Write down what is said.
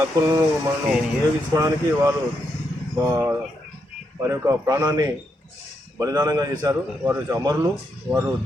హక్కులను మనం ఉపయోగించుకోవడానికి వారు వారి యొక్క ప్రాణాన్ని బలిదానంగా చేశారు. వారు అమరులు. వారు.